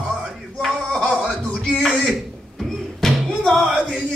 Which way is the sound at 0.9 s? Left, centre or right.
Centre.